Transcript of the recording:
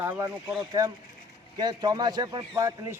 આવવાનું કરો. કેમ કે ચોમાસે પણ પાક.